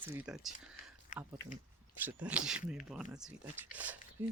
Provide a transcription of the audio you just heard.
Widać. A potem przytarliśmy i było nas widać.